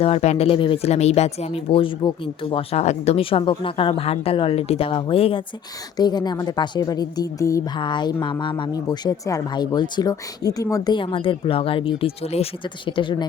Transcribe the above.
দেওয়ার প্যান্ডেলে ভেবেছিলাম এই ব্যাচে আমি বসবো, কিন্তু বসা একদমই সম্ভব না, কারণ ভাত ডাল অলরেডি দেওয়া হয়ে গেছে। তো এখানে আমাদের পাশের বাড়ির দিদি, ভাই, মামা, মামি বসেছে। আর ভাই বলছিল ইতিমধ্যেই আমাদের ব্লগার বিউটি চলে এসেছে, তো সেটা শুনে।